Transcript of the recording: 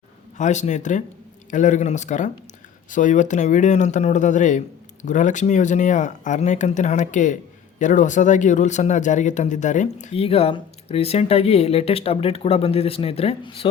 Hi ಸ್ನೇಹಿತರೆ, ಎಲ್ಲರಿಗೂ ನಮಸ್ಕಾರ. ಸೊ ಇವತ್ತಿನ ವಿಡಿಯೋ ಏನಂತ ನೋಡೋದಾದರೆ, ಗೃಹಲಕ್ಷ್ಮಿ ಯೋಜನೆಯ ಆರನೇ ಕಂತಿನ ಹಣಕ್ಕೆ ಎರಡು ಹೊಸದಾಗಿ ರೂಲ್ಸನ್ನು ಜಾರಿಗೆ ತಂದಿದ್ದಾರೆ. ಈಗ ರೀಸೆಂಟಾಗಿ ಲೇಟೆಸ್ಟ್ ಅಪ್ಡೇಟ್ ಕೂಡ ಬಂದಿದೆ ಸ್ನೇಹಿತರೆ. ಸೊ.